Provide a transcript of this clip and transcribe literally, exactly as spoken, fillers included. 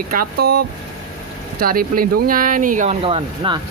Katup, cari pelindungnya ini kawan-kawan. Nah.